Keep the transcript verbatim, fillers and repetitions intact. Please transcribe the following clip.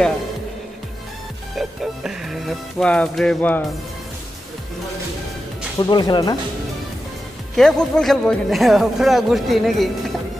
বাপ রে বাপ, ফুটবল খেলা না? কে ফুটবল খেলবো এখানে? পুরা গোষ্ঠী নাকি?